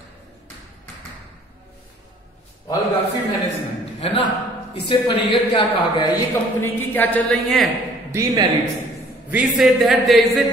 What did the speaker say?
Oligarchy management है ना, इसे पढ़िएगा क्या कहा गया है, ये कंपनी की क्या चल रही है, demerits. We say that there is a